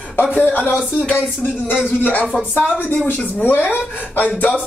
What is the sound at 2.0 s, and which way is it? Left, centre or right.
Music, left.